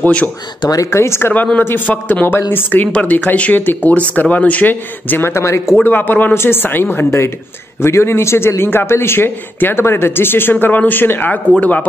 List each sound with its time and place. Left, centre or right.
0.0 s a man's voice: centre
0.7 s speech: left
1.3 s a man's voice: centre
5.9 s a man's voice: left